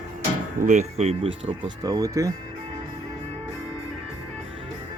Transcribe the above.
Легко і швидко поставити.